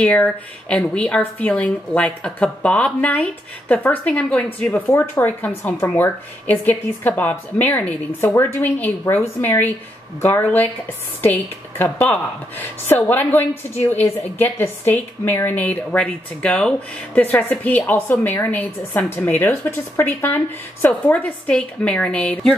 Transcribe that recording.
Here, and we are feeling like a kebab night. The first thing I'm going to do before Troy comes home from work is get these kebabs marinating. So we're doing a rosemary garlic steak kebab. So what I'm going to do is get the steak marinade ready to go. This recipe also marinades some tomatoes, which is pretty fun. So for the steak marinade, you're